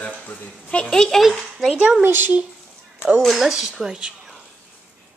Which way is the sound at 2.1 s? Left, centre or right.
Right.